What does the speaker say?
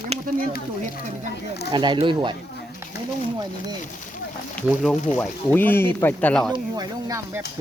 ยังบ่ทันเห็นตัวเฮ็ดเป็นจังเทื่อ อันใดลุยห้วย ในลงห้วยนี่นี่ หูลงห้วย อุ้ย ไปตลอด ลงห้วยลงน้ำแบบ